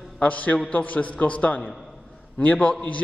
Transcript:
aż się to wszystko stanie. Niebo i